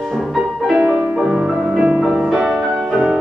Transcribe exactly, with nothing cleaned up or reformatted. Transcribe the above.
(no speech)